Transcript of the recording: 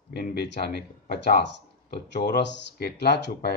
2 2 4 ને 50. તો ચોરસ કેટલા છુપાયેલા?